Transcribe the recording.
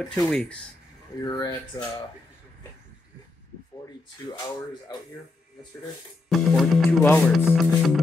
2 weeks. We were at 42 hours out here yesterday. 42 hours.